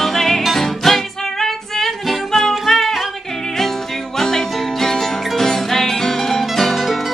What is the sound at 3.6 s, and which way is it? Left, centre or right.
Music, centre.